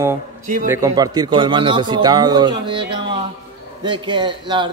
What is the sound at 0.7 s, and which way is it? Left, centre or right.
A man's voice, centre.